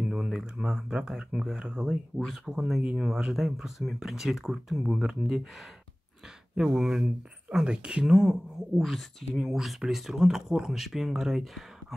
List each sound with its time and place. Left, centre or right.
0.1 s speech: centre
1.9 s speech: centre
6.5 s speech: centre